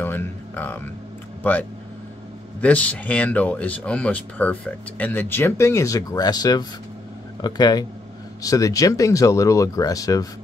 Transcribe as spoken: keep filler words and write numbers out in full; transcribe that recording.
Um, but this handle is almost perfect. And the jimping is aggressive, okay? So the jimping's a little aggressive.